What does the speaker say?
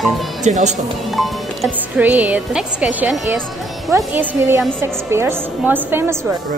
Jane Austen. That's great. The next question is, what is William Shakespeare's most famous work?